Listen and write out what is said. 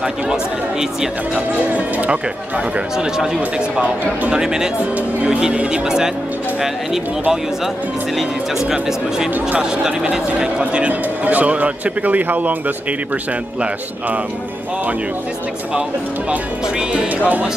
90 watts AC adapter. Okay. Right. So the charging will take about 30 minutes. You hit 80%, and any mobile user easily you just grab this machine, charge 30 minutes, you can continue to be So typically, how long does 80% last on use? This takes about 3 hours.